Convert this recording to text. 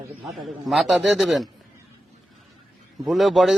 মাথা দিয়ে দিবেন, ভুলে বডি।